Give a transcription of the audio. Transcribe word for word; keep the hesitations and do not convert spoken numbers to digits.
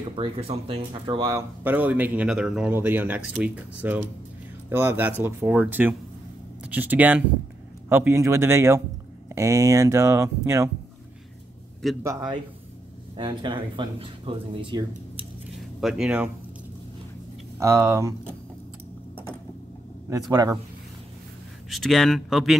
A break or something after a while. But I will be making another normal video next week, so you'll have that to look forward to. Just again, hope you enjoyed the video, and, uh, you know, goodbye. And I'm just kinda having fun posing these here. But, you know, um, it's whatever. Just again, hope you